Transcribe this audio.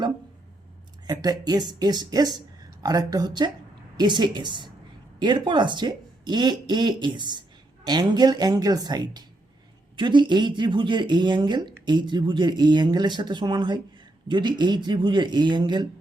একটা SSS আর একটা হচ্ছে SAS। এরপর আসছে AAS, angle angle side. যদি এই ত্রিভুজের এই অ্যাঙ্গেল এই ত্রিভুজের এই অ্যাঙ্গেলের সাথে সমান হয়, যদি এই ত্রিভুজের এই অ্যাঙ্গেল।